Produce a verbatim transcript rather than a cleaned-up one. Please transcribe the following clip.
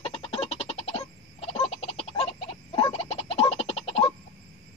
(no speech)